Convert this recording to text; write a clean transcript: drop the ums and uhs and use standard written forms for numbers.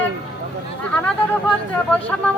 আমাদের উপর যে বৈষম্য।